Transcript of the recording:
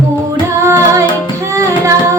ওরাই খেলা।